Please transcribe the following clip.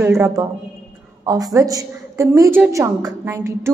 Rubber, of which the major chunk, 92.